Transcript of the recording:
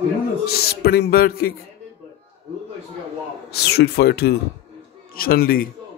Spinning bird kick. Street Fighter 2. Chun-Li.